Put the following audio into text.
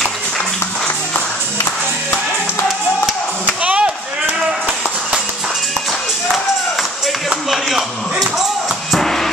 Wake everybody up.